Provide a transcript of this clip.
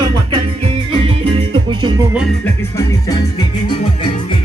Wakanki, tukuy shunkuwan llakishpa nishami wakanki.